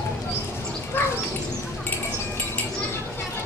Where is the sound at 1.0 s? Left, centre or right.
Left.